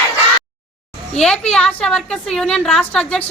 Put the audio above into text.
AP ASHA workers union రాష్ట్ర అధ్యక్షులు.